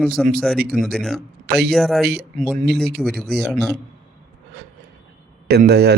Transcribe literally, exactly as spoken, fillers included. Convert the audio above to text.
സംസാരിക്കുന്നതിന് തയ്യാറായി മുന്നിലേക്ക് വരികയാണ്. എന്തായാലും.